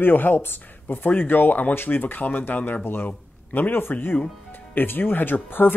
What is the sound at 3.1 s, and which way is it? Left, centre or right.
Speech, left.